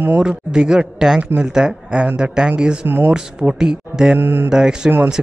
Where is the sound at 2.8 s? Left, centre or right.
Right.